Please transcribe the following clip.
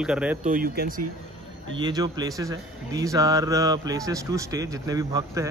कर रहे हैं तो you can see ये जो प्लेसेस है, these are places to stay. जितने भी भक्त हैं।